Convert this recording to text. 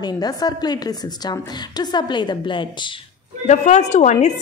In the circulatory system to supply the blood. The first one is